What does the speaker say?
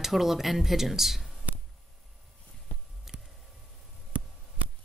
Total of n pigeons.